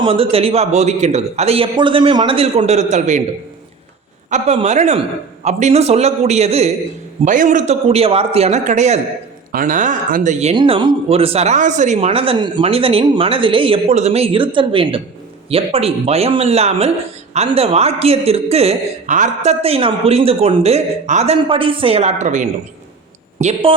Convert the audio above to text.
வந்து தெளிவாக போதிக்கின்றது. அதை எப்பொழுதுமே மனதில் கொண்டிருத்தல் வேண்டும். அப்ப மரணம் அப்படின்னு சொல்லக்கூடியது பயமுறுத்தக்கூடிய வார்த்தையான கிடையாது. ஆனா அந்த எண்ணம் ஒரு சராசரி மனிதனின் மனதிலே எப்பொழுதுமே இருத்தல் வேண்டும். எப்படி பயம் இல்லாமல் அந்த வாக்கியத்திற்கு அர்த்தத்தை நாம் புரிந்து கொண்டு அதன்படி செயலாற்ற வேண்டும். எப்போ